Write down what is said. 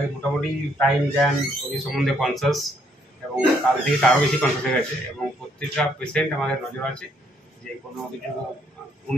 মোটামুটি টাইম দেন, রোগীর সম্বন্ধে কনসাস এবং কাল থেকে আরও বেশি কনসাস হয়ে গেছে এবং প্রত্যেকটা পেশেন্ট আমাদের নজর আছে যে কোনো কিছু।